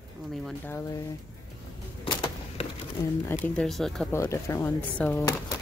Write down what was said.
Only $1. And I think there's a couple of different ones, so.